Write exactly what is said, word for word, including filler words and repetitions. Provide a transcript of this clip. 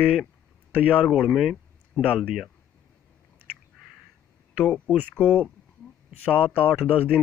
तैयार घोल में डाल दिया। तो उसको सात आठ दस दिन।